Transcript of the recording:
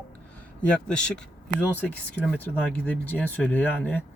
Yaklaşık 118 kilometre daha gidebileceğini söylüyor. Yani.